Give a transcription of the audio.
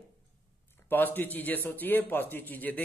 Positive चीजें सोचिए, positive चीजें।